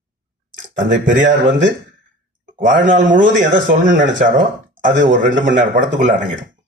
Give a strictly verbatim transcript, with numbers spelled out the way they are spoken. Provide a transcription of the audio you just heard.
தந்தை பெரியார் வந்து வாழ்நாள் முழுவதும் எதை சொல்லணும்னு நினைச்சாரோ அது ஒரு ரெண்டு மணி நேரம் படத்துக்குள்ள அடங்கிடும்.